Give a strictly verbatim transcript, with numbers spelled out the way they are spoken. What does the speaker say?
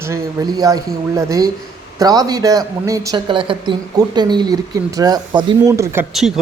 வெளியாகி உள்ளது. திராவிட முன்னேற்றக் கழகத்தின் கூட்டணியில் இருக்கின்ற பதிமூன்று கட்சிகள்.